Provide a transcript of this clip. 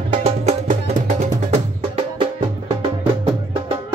(no speech)